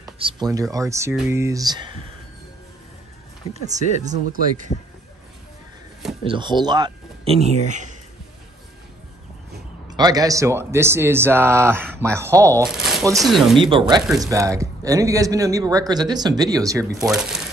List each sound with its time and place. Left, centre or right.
0.0 s speech: centre
3.6 s speech: right
6.2 s speech: centre
9.8 s speech: centre
13.6 s speech: centre
17.0 s speech: centre